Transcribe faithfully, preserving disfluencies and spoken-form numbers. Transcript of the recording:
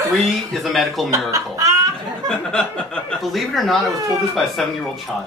Three is a medical miracle. Believe it or not, I was told this by a seven-year-old child.